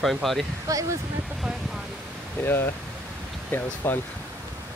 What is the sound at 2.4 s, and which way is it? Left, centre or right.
Speech, left.